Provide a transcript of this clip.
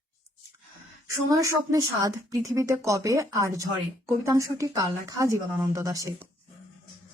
সোনার স্বপ্নে স্বাদ পৃথিবীতে কবে আর ঝরে কবিতাংশটি কার লেখা? জীবনানন্দ দাশের।